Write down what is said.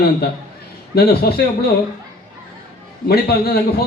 ಅಂತ. ನನ್ನ ಸೊಸೆ ಒಬ್ಬಳು ಮಣಿಪಾಲದಿಂದ ನನಗೆ ಫೋನ್.